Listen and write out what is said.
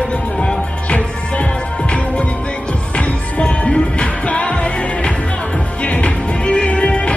Now, chase the signs, do anything just to see you smile. You can fight it, yeah, you need it.